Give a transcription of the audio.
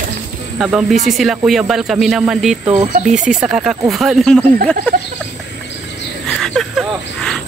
Habang busy sila Kuya Bal, kami naman dito, busy sa kakakuha ng mangga.